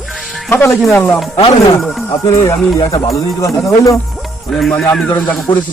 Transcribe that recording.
সকালে কিনে আনলাম। আরে না, আপনার আমি একটা ভালো জিনিস আচ্ছা, হইলো। মানে আমি ধরেন যাকে পরিচিত।